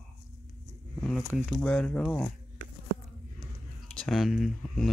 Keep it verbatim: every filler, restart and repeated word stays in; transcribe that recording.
Not looking too bad at all. ten.